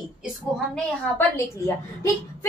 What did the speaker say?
इसको हमने यहाँ पर लिख लिया, ठीक।